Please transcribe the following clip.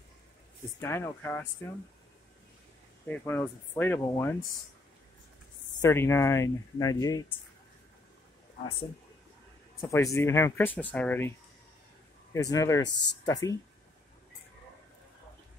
This dino costume. I think it's one of those inflatable ones. $39.98. Awesome. Some places even have Christmas already. Here's another stuffy.